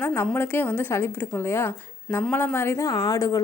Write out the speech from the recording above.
நம்மளுக்கே வந்து சளி பிடிக்கும் இல்லையா? நம்மளை மாதிரி தான் ஆடுகளும்.